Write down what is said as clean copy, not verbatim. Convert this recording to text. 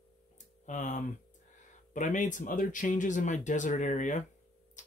But I made some other changes in my desert area.